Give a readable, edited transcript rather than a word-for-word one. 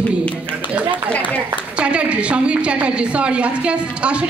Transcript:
Chatterjee, Samir Chatterjee, sorry আজকে আসলে।